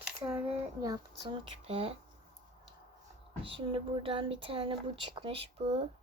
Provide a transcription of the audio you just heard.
Bir tane yaptım küpe. Şimdi buradan bir tane bu çıkmış. Bu.